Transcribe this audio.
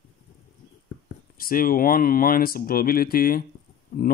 يساوي 1 minus probability.